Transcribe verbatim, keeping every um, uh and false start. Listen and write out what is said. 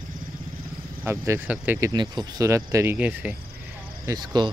आप देख सकते हैं कितने खूबसूरत तरीके से इसको।